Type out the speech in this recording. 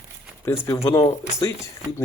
В принципі, воно стоїть, хліб.